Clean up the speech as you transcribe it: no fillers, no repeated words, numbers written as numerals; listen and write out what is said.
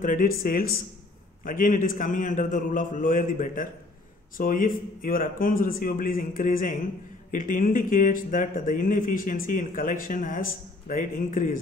Credit sales, again it is coming under the rule of lower the better. So if your accounts receivable is increasing, it indicates that the inefficiency in collection has, right, increased.